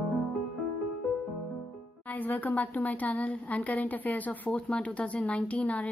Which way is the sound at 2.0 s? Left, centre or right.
Left.